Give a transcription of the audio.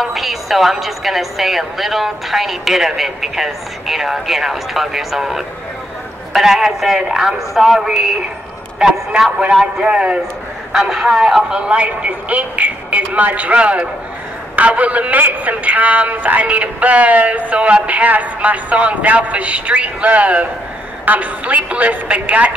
Piece, so I'm just gonna say a little tiny bit of it because, you know, again, I was 12 years old. But I had said, I'm sorry, that's not what I does. I'm high off of life, this ink is my drug. I will admit sometimes I need a buzz, so I pass my songs out for street love. I'm sleepless, but got